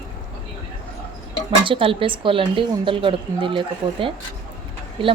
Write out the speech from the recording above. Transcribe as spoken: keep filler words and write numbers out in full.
మంచిగా కలిపేసుకోవాలండి, ఉండలు కడుతుంది లేకపోతే. ఇలా.